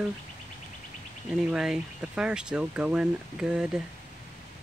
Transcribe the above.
Anyway, the fire's still going good.